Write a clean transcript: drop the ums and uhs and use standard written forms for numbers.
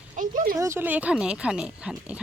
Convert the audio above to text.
চলো চলো, এখানে এখানে এখানে এখানে।